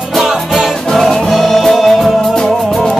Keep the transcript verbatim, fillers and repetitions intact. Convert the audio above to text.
Love me no more.